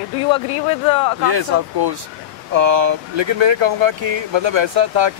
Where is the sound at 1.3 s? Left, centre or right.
Right.